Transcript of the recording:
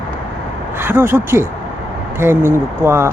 하루속히 대한민국과